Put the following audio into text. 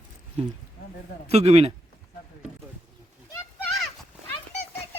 ம், தூக்கு மீனை.